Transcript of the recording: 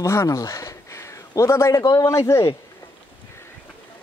সুবহানাল্লাহ। ও দাদা, এটা কবে বানাইছে?